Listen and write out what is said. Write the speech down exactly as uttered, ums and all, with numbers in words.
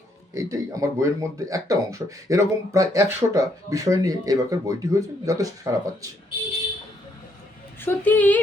এইটাই আমার বইয়ের মধ্যে একটা অংশ। এরকম প্রায় একশোটা বিষয় নিয়ে এবারকার বইটি হয়েছে, যথেষ্ট সাড়া পাচ্ছে। সত্যি।